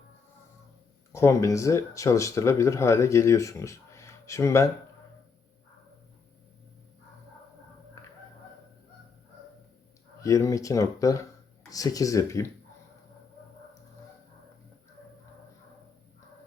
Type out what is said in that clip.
Kombinizi çalıştırılabilir hale geliyorsunuz. Şimdi ben 22.8 yapayım.